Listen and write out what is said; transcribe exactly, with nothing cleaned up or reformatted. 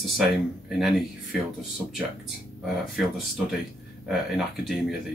The same in any field of subject, uh, field of study uh, in academia these.